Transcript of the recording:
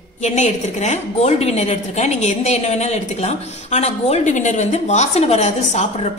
எண்ணெய் எடுத்துருக்கிறேன். Gold winner எடுத்திருக்கேன். நீங்கள் எந்த எண்ணெய் வேணாலும் எடுத்துக்கலாம். ஆனால் கோல்டு வின்னர் வந்து வாசனை வராது சாப்பிட்றப்போ.